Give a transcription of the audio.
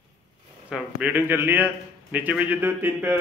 सब ब्रीडिंग चल रही है। नीचे भी जितने 3 पेयर।